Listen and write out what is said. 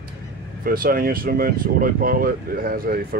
For sighting instruments, autopilot, it has a